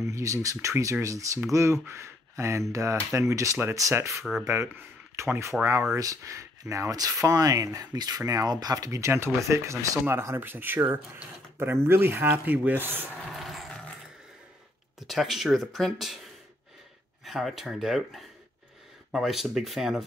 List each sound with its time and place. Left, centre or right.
0.0 s speech: right
4.1 s speech: centre
4.5 s speech: right
8.2 s speech: right
13.3 s a sound: centre
15.0 s speech: centre
17.2 s speech: centre